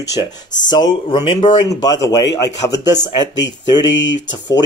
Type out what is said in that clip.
So remembering, by the way, I covered this at the 30 to 40